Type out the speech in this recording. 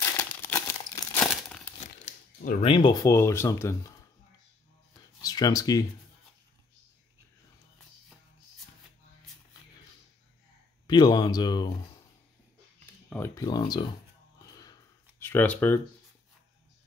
A little rainbow foil or something. Stremski. Pete Alonso. I like Pete Alonso. Strasburg.